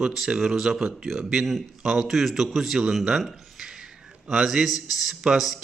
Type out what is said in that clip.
От Северо-Запад diyor. 1609 yılından Aziz Spas.